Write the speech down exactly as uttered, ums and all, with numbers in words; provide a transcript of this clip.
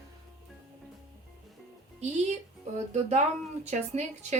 І додам часник.